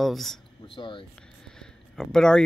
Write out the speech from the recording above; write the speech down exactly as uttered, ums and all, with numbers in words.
We're sorry. But are you?